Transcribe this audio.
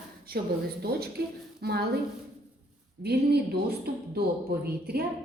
Щоб листочки мали вільний доступ до повітря.